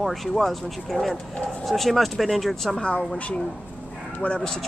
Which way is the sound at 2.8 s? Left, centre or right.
Left.